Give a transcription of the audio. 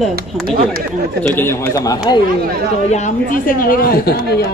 良朋一齊最緊要開心啊！係呢個25之星啊！呢個係3月。